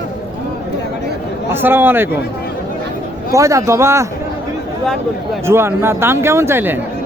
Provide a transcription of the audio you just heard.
আসসালামু আলাইকুম। কয় দাঁত বাবা? জোয়ান না? দাম কেমন চাইলেন?